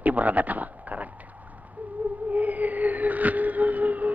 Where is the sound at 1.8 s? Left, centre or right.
Right.